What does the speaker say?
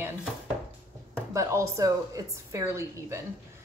But also it's fairly even.